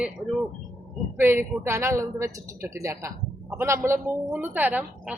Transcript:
ഒരു ഉപ്പേരി കൂട്ടാനുള്ളത് വെച്ചിട്ടിട്ടില്ല കേട്ടാ. അപ്പൊ നമ്മൾ 3 തരം.